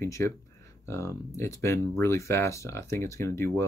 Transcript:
Championship. It's been really fast. I think it's going to do well.